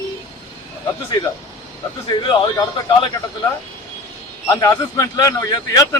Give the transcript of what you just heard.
ரத்து செய்தார். ரத்து செய்து அதுக்கு அடுத்த காலகட்டத்தில் அந்த அசஸ்மெண்ட்ல நம்ம ஏத்த.